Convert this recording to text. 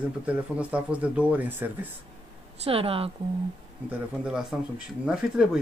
Exemplu, telefonul ăsta a fost de două ori în service. Săracul. Un telefon de la Samsung și n-ar fi trebuit.